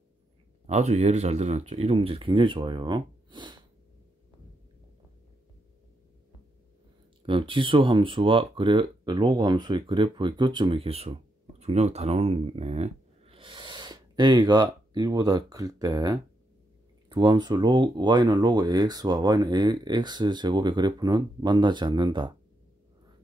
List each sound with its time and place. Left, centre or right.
0.7 s speech: right
7.2 s speech: centre